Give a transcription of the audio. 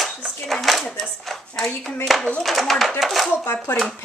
Just getting a hang of this. Now you can make it a little bit more difficult by putting